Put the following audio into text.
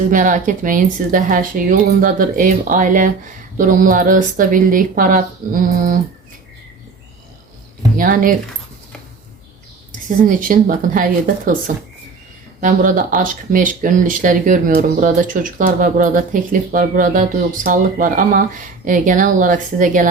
Merak etmeyin, sizde her şey yolundadır. Ev, aile durumları, stabillik, para, yani sizin için bakın her yerde tılsım. Ben burada aşk, meşk, gönül işleri görmüyorum. Burada çocuklar var, burada teklif var, burada duygusallık var ama genel olarak size gelen